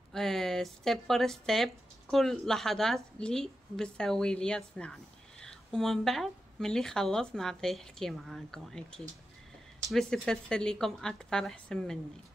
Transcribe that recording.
Step for step، كل لحظات اللي بسوي لي اسناني، ومن بعد من اللي خلص نعطيه يحكي معاكم أكيد، بس يفسر لكم أكثر أحسن مني.